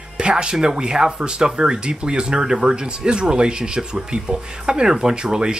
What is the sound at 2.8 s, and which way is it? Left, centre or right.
Speech, right.